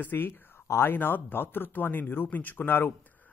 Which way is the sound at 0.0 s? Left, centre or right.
Left.